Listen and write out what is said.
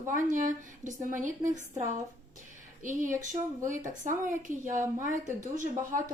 Різноманітних страв. І якщо ви так само, як і я, маєте дуже багато